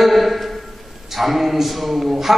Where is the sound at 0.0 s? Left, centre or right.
Centre.